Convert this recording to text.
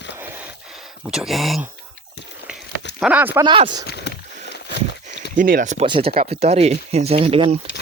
Bucok, geng. Panas, panas. Inilah spot saya cakap itu hari yang saya dengan.